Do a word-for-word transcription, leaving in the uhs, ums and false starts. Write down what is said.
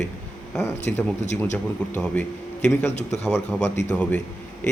হ্যাঁ, চিন্তামুক্ত জীবনযাপন করতে হবে, কেমিক্যালযুক্ত খাবার খাওয়া বাদ দিতে হবে।